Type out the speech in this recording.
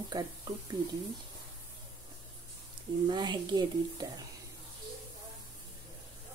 Catupiry e marguerita.